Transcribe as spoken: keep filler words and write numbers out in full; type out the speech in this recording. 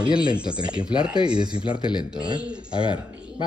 Bien lento, tenés que inflarte y desinflarte lento, ¿eh? A ver.